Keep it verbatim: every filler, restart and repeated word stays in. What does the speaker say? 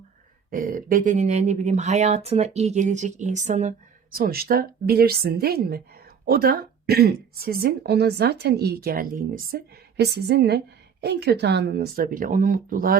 bedenine, ne bileyim hayatına iyi gelecek insanı sonuçta bilirsin değil mi? O da sizin ona zaten iyi geldiğinizi ve sizinle en kötü anınızda bile onu mutluluğa